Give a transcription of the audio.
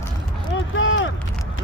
Удар!